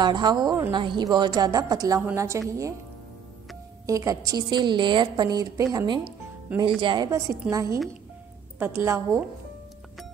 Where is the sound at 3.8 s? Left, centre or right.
Centre.